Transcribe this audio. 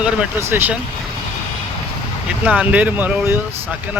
Metro station. इथनं अंधेरी, मरोळ, साकीनाका.